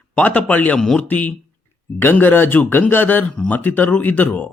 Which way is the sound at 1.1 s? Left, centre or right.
Centre.